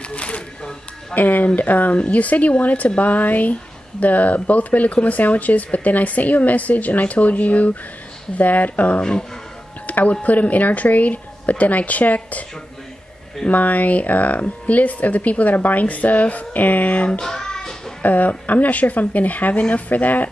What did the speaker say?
And you said you wanted to buy the both Rilakkuma sandwiches, but then I sent you a message and I told you that I would put them in our trade, but then I checked my list of the people that are buying stuff, and I'm not sure if I'm gonna have enough for that.